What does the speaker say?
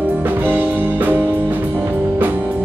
(no speech)